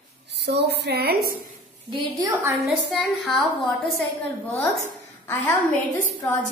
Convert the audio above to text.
So friends, did you understand how water cycle works? I have made this project.